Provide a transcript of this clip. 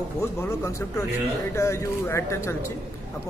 ବହୁତ ଭଲ କନସେପ୍ଟ ଅଛି ଏଇଟା। ଯେଉଁ ଆଡ଼୍ଟା ଚାଲିଛି ଆପଣ।